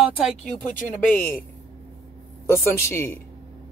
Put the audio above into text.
Take you, put you in the bed or some shit.